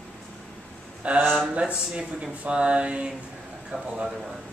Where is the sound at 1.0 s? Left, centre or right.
Right.